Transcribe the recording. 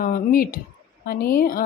मीठ आणि.